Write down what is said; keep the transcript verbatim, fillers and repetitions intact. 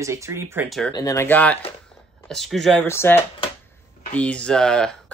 Is a three D printer, and then I got a screwdriver set, these uh,